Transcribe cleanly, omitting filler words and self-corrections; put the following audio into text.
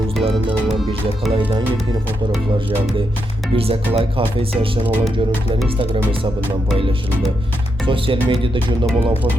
Oyuncularından olan Birce Akalay'dan yepyeni fotoğraflar geldi. Birce Akalay kafe içerisinde olan görüntüler Instagram hesabından paylaşıldı. Sosyal medyada gündem olan fotoğraflar.